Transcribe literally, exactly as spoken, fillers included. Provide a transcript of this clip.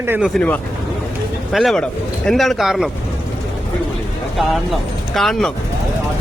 ഉണ്ടായിരുന്നു സിനിമ? നല്ല പടം. എന്താണ് കാരണം? കാണണം. കാണണം.